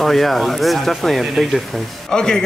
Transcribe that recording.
Oh yeah, there's definitely a big difference. Okay.